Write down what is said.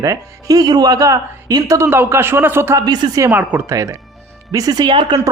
ಹೀಗಿರುವಾಗ ಇಂಥದ್ದೊಂದು ಅವಕಾಶವನ್ನು ಸ್ವತಃ BCCI ಮಾಡಿಕೊಡ್ತಾ ಇದೆ. BCCI ಯಾರು ಕಂಟ್ರೋಲ್?